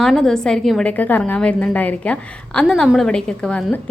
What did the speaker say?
ദിവസമായിരിക്കും ഇവിടെയൊക്കെ കറങ്ങാൻ വരുന്നുണ്ടായിരിക്കുക. അന്ന് നമ്മൾ ഇവിടേക്കൊക്കെ വന്ന്.